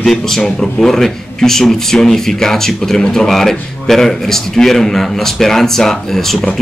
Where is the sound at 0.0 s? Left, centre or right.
Centre.